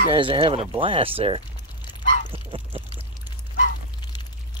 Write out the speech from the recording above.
You guys are having a blast there.